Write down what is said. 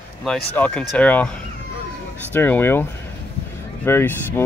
Nice Alcantara steering wheel, very smooth.